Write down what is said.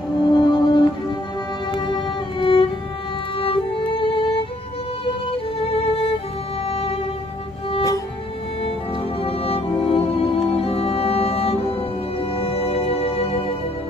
(no speech)